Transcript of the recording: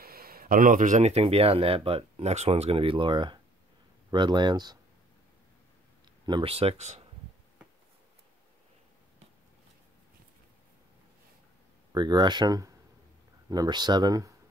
I don't know if there's anything beyond that, but next one's going to be Laura. Redlands, number 6. Regression, number 7.